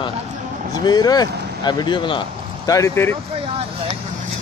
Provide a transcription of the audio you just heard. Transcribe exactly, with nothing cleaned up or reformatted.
ज़मीर ओए, आ वीडियो बना ताड़ी तेरी।